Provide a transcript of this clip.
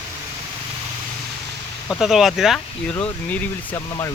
மொத்தத்தில் பார்த்தீங்கன்னா இது ஒரு நீர்வீழ்ச்சி சம்மந்தமான.